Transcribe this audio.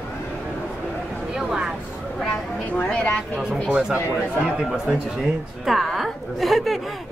Eu acho, para recuperar aquele Nós vamos começar por aqui, tem bastante gente. Tá.